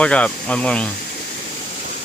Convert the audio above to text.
Hold up, I'm going.